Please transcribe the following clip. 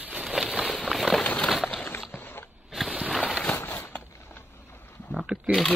Bakit kaya?